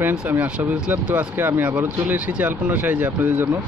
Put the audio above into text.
Friends, আমি আশরাফুল ইসলাম। তো আজকে আমি আবারও চলে এসেছি আলপনা সাইজে আপনাদের জন্য।